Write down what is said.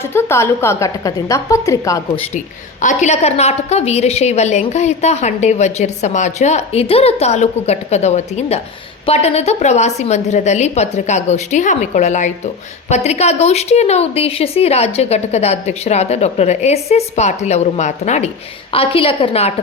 ತಾಲೂಕಾ ಘಟಕದಿಂದ ಪತ್ರಿಕಾಗೋಷ್ಠಿ. ಅಖಿಲ ಕರ್ನಾಟಕ ವೀರಶೈವ ಲಿಂಗಾಯತ ಹಂಡೆ ವಜ್ಜರ್ ಸಮಾಜ ಇದರ ತಾಲೂಕು ಘಟಕದ ವತಿಯಿಂದ ಪಟ್ಟಣದ ಪ್ರವಾಸಿ ಮಂದಿರದಲ್ಲಿ ಪತ್ರಿಕಾಗೋಷ್ಠಿ ಹಮ್ಮಿಕೊಳ್ಳಲಾಯಿತು. ಪತ್ರಿಕಾಗೋಷ್ಠಿಯನ್ನು ಉದ್ದೇಶಿಸಿ ರಾಜ್ಯ ಘಟಕದ ಅಧ್ಯಕ್ಷರಾದ doctor SS Patil ಅವರು ಮಾತನಾಡಿ, ಅಖಿಲ ಕರ್ನಾಟಕ.